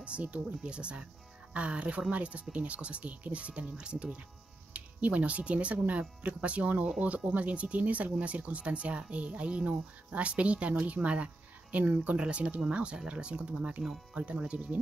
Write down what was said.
Si tú empiezas a reformar estas pequeñas cosas que necesitan limarse en tu vida. Y bueno, si tienes alguna preocupación o más bien si tienes alguna circunstancia ahí no asperita, no limada con relación a tu mamá, o sea, la relación con tu mamá que no, ahorita no la lleves bien.